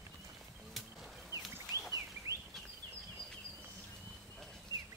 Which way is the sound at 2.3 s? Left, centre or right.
Left.